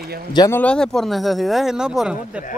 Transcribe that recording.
Ya no lo hace por necesidad, sino por...